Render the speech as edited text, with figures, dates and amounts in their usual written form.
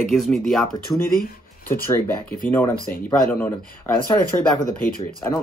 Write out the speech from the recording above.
It gives me the opportunity to trade back, if you know what I'm saying. You probably don't know what I'm... All right, let's try to trade back with the Patriots. I don't